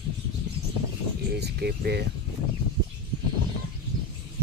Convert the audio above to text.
ये इसके पे।